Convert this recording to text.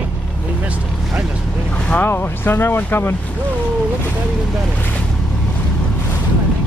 We missed it. I missed it anyway. Oh, there's another one coming. Whoa, look at that, even better.